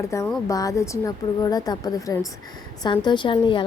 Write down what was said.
బాధ వచ్చినప్పుడు కూడా తప్పదు ఫ్రెండ్స్. సంతోషాన్ని ఎలా.